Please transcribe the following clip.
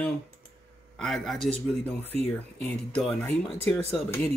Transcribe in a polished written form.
I just really don't fear Andy Dalton. Now, he might tear us up, but Andy